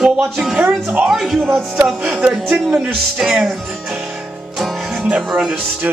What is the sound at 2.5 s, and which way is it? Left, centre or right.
Speech, centre.